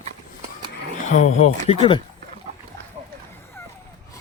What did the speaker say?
हो हो, इकडं.